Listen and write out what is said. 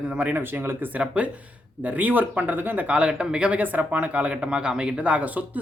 இந்த மாதிரியான விஷயங்களுக்கு சிறப்பு. இந்த ரீஒர்க் பண்ணுறதுக்கும் இந்த காலகட்டம் மிக மிக சிறப்பான காலகட்டமாக அமைகின்றது. ஆக சொத்து